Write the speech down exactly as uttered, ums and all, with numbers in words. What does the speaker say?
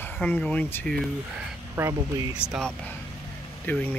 I'm going to probably stop doing